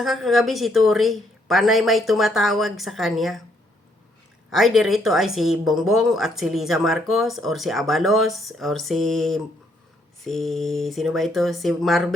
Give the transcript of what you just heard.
Kagabi si Tori, panay may tumatawag sa kanya. Either ito ay si Bongbong at si Liza Marcos or si Abalos or si sino ba ito? Si Marvel.